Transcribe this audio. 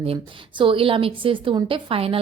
So ఇలా mix చేస్తూ ఉంటే ఫైనల్.